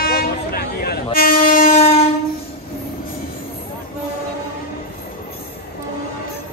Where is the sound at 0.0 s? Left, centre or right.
Left.